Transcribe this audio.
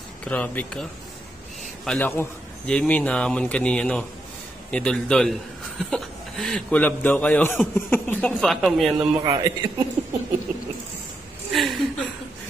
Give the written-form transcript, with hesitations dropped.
Grabe ka. Kala ko, Jamie, nahamon ka ni, ano, ni Doldol. Collab daw kayo. Para may na makain.